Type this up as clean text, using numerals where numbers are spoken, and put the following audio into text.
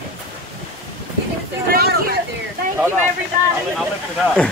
Thank you, everybody. I'll lift it up.